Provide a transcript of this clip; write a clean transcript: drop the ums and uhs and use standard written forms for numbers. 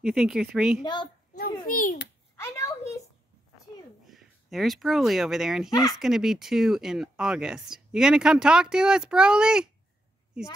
You think you're 3? No, no, 3. I know he's 2. There's Broly over there, and he's going to be 2 in August. You going to come talk to us, Broly? He's